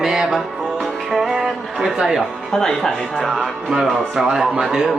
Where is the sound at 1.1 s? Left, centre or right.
Centre.